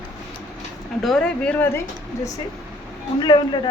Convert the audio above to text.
డోరే బీరువాది Jessie. ఉండలే ఉండలే.